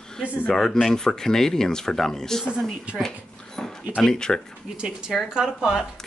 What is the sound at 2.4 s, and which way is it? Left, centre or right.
Speech, centre.